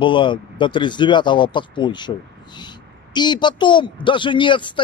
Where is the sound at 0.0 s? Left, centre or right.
Centre.